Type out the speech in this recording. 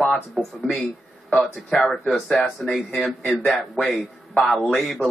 Responsible for me to character assassinate him in that way by labeling.